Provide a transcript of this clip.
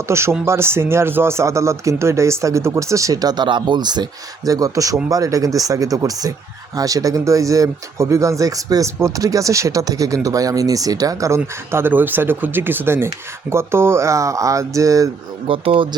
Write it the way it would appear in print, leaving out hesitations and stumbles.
গত সোমবার সিনিয়র জজ আদালত কিন্তু এটা স্থগিত করছে, সেটা তারা বলছে যে গত সোমবার এটা কিন্তু স্থগিত করছে। আর সেটা কিন্তু এই যে হবিগঞ্জ এক্সপ্রেস পত্রিকা আছে সেটা থেকে কিন্তু ভাই আমি নিয়েছি এটা, কারণ তাদের ওয়েবসাইটে খুঁজছি কিছুদিন নেই। গত যে।